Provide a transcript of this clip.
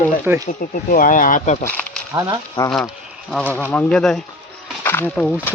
होतोय. तो आहे हाताचा. हा ना. हा हा. हा बघा, मंग्यात आहे आणि आता ऊस.